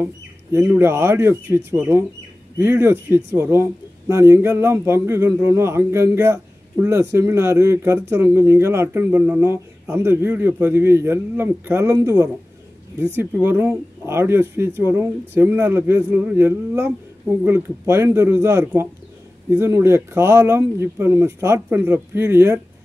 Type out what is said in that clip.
என்னுடைய audio speech வரும், video speech வரும். நான் எங்கெல்லாம் பங்குகின்றனோ அங்கங்கே உள்ள செமினாரு, கருத்தரங்கம் எங்கெல்லாம் அட்டன் பண்ணணும் அந்த வீடியோ பதிவு எல்லாம் கலந்து வரும். ரிசிப்பி வரும், ஆடியோ ஸ்பீச் வரும், செமினாரில் பேசுனதும் எல்லாம் உங்களுக்கு பயன் தருவதாக இருக்கும். இதனுடைய காலம் இப்போ நம்ம ஸ்டார்ட் பண்ணுற பீரியட்.